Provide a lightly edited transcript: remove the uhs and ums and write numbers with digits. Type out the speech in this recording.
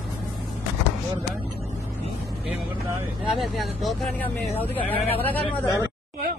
මොකටද ආවේ? මේ මොකටද ආවේ? නෑ මේ ටෝක් කරා නිකන් මේ සෞදික කතා කරනවද?